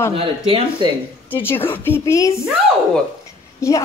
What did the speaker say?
Not a damn thing. Did you go pee-pees? No! Yeah.